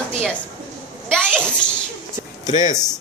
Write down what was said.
Días. 3.